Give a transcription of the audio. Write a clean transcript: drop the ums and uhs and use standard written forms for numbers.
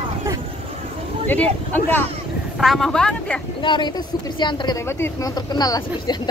Jadi enggak ramah banget ya. Enggak, orang itu supir Siantar gitu. Berarti memang terkenal lah supir Siantar.